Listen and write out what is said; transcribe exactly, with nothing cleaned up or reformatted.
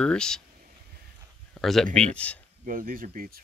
Or is that Carrots. Beets? Well, these are beets.